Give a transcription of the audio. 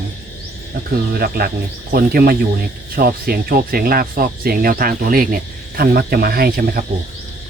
ก็คือหลักๆเนี่ยคนที่มาอยู่เนี่ยชอบเสียงโชคเสียงลาภชอบเสียงแนวทางตัวเลขเนี่ยท่านมักจะมาให้ใช่ไหมครับปู่?